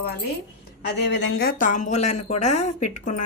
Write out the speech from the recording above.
అదేవిధంగా తాంబూలాన్ని కూడా పెట్టుకున్నాను.